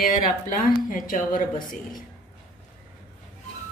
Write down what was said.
Layer आपला ह्याच्यावर बसेल.